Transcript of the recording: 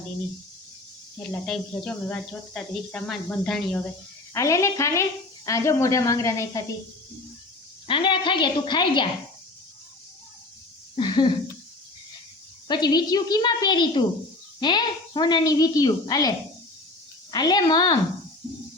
દીની. એટલા ટાઈમ થયો જો, મેં વાત જોતા રિક્ષામાં જ બંધાણી. હવે આ લે લે ખાને. આ જો મોઢા માંગરા નહીં ખાતી. આંગળા ખાઈ જા, તું ખાઈ જા. પછી વીંટીયું કીમાં પહેરી તું? હે, સોનાની વીંટીયું. આલે આલે મમ.